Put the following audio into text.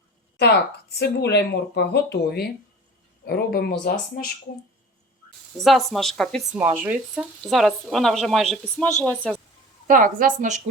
Так, цибуля і морква готові. Робимо засмажку. Засмажка підсмажується. Зараз вона вже майже підсмажилася. Так, засмажку.